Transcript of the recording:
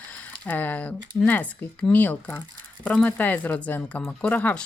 Несквік, Мілка, Прометей з родзинками, курага в